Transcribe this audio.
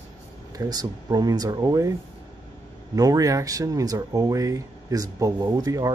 Okay, so bromine's our OA. No reaction means our OA is below the